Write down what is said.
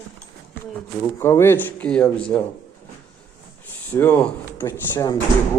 Рукавички я взяв. Все, печем бігом.